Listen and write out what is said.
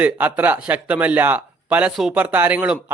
അത്ര ശക്തമല്ല. പല സൂപ്പർ താരങ്ങളും.